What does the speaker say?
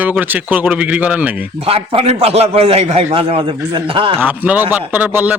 করে চেক করে করে বিক্রি করেন নাকি? ভাট পানির পাল্লা পড়ে যাই ভাই মাঝে মাঝে, বুঝেন না? আপনারাও বাটপাড়ার পাল্লায়।